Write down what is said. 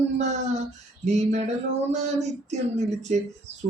నీ మెడలో నా నిత్యం నిలిచే.